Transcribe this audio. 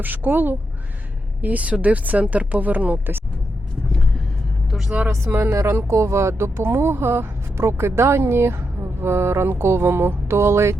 В школу і сюди в центр повернутися. Тож зараз в мене ранкова допомога в прокиданні, в ранковому туалеті.